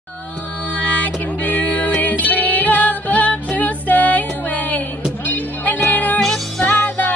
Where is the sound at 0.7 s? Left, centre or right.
Left.